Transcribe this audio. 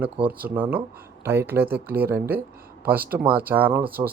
కోరుచున్నాను. టైటిల్ అయితే క్లియర్ అండి. ఫస్ట్ మా ఛానల్.